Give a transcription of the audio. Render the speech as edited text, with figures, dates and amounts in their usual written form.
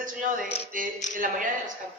El sueño de la mayoría de los campeones.